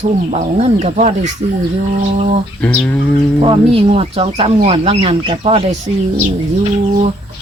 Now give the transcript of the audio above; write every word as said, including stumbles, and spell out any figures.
ทุ่มเอาเงินก็พ่อได้ซื้ออยู่ อืม พ่อมีงวดสองสามงวดว่างหันก็พ่อได้ซื้ออยู่